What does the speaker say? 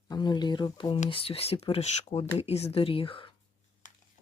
Анулірую повністю всі перешкоди із доріг.